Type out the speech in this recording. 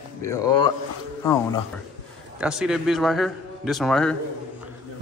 Yeah, I don't know. Y'all see that bitch right here? This one right here?